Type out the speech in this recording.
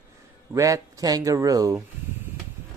Red kangaroo.